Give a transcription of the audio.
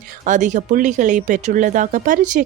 அதிக புள்ளிகளை பெற்றுள்ளதாக பரீட்சை.